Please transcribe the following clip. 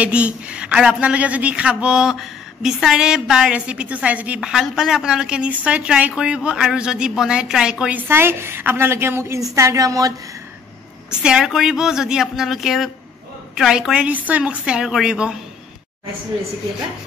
Ready. আৰু আপোনালোকে যদি খাব বিচাৰে বা ৰেচিপিটো চাই যদি ভাল পালে, আপোনালোকে নিশ্চয় ট্ৰাই কৰিব। আৰু যদি বনাই ট্ৰাই কৰি চাই, আপোনালোকে মোক ইনষ্টাগ্ৰামত শ্বেয়াৰ কৰিব। যদি আপোনালোকে ট্ৰাই কৰে, নিশ্চয় মোক শ্বেয়াৰ কৰিব। বনাইছিলোঁ ৰেচিপি এটা।